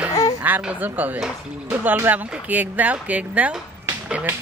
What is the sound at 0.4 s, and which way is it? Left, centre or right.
Speech, right.